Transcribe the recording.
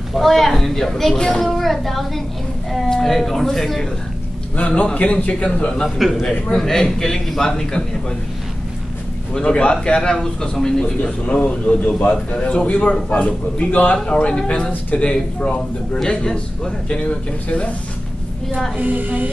Oh yeah, In India for they killed over 1,000 in Hey, don't say Muslim. Kill. No, no killing chickens or nothing today. नहीं, killing की बात नहीं करनी है कोई भी। वो जो बात कह रहा है, उसको समझने की उसके सुनो, जो जो बात कर रहे हैं So we were follow करो। We got our independence today from the British rule. Yes, go ahead. Can you say that? We got independence.